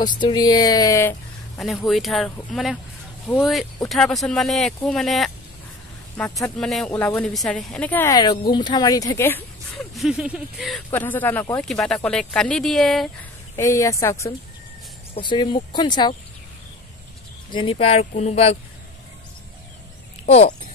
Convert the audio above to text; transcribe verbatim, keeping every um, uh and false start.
কস্তুৰীয়ে মানে শুই উঠাৰ মানে শুই উঠাৰ পাছত মানে একো মানে মাত চাত মানে ওলাব নিবিচাৰে, এনেকাই আৰু গুমঠা মাৰি থাকে, কথা চথা নকয়, কিবা এটা ক'লে কান্দি দিয়ে। এইয়া চাওকচোন কস্তুৰীৰ মুখখন চাওক, যেনিবা আৰু কোনোবা অ।